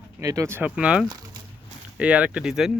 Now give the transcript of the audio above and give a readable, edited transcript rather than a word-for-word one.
এটা হচ্ছে আপনার এই আরেকটা ডিজাইন।